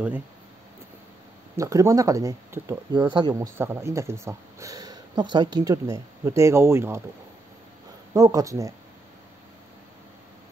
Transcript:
ね。車の中でね、ちょっといろいろ作業もしてたからいいんだけどさ、なんか最近ちょっとね、予定が多いなと。なおかつね、